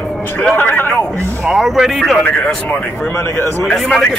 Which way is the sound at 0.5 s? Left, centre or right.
Left.